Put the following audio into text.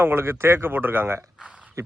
உங்களுக்கு தேக்கு போட்டிருக்காங்க.